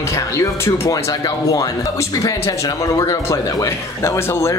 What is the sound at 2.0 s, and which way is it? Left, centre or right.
Speech, left.